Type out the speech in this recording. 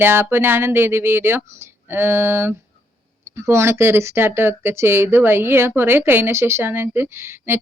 അപ്പോൾ ഞാൻ എന്ത് ചെയ്ത്, വീഡിയോ ഫോണൊക്കെ റീസ്റ്റാർട്ടൊക്കെ ചെയ്ത് വയ്യ കുറേ കഴിഞ്ഞ ശേഷമാണ് എനിക്ക്.